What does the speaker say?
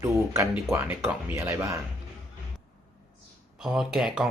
ดูกันดีกว่าในกล่องมีอะไรบ้าง พอแกะกล่อง